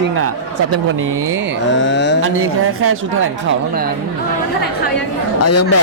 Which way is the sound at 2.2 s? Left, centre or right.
Right.